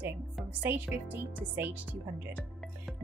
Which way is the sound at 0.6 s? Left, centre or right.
Right.